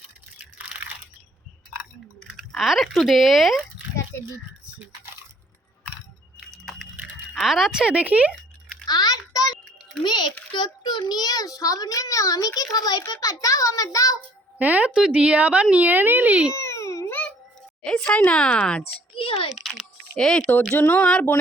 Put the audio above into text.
আর একটু দে। ঠিক আছে, দিচ্ছি। আর আছে দেখি। আর তো তুমি একটু একটু নিয়ে সব নিয়ে নাও, আমি কি খাবো? এই পেপার দাও আমার, দাও। হ্যাঁ, তুই দিয়ে আবার নিয়ে নিলি। এই সাইনাজ। কি হয়েছে? এই তোর জন্য আর বোনের।